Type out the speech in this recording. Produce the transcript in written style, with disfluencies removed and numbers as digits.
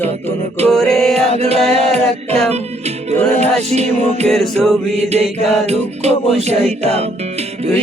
যতন করে আগলায়া রাখতাম, তোর হাসি মুখের ছবি দেখা দুঃখ বসাইতাম। তুই।